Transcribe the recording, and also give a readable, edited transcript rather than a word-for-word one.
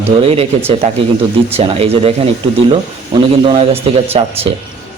ধরেই রেখেছে, তাকে কিন্তু দিচ্ছে না। এই যে দেখেন একটু দিল, উনি কিন্তু ওনার কাছ থেকে চাচ্ছে।